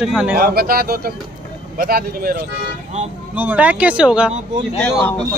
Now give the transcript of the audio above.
खाने का। बता दो तुम, बता दीजिए मेरा। पैक कैसे होगा?